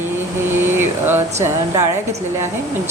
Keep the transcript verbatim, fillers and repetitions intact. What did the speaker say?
हे डाळ्या घेतलेल्या आहे. म्हणजे.